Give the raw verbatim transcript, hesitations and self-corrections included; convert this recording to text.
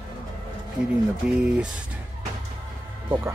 Beauty and the Beast,